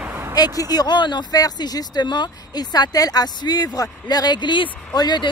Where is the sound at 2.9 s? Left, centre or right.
Left.